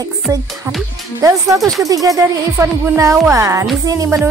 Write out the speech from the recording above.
Sekali. Dan status ketiga dari Ivan Gunawan di sini.